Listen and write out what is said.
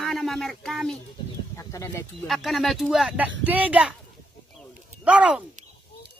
Ana mamereng hami. Angka na matua, ndang tega. Dorong.